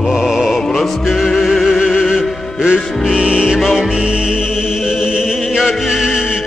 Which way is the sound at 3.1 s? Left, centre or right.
Centre.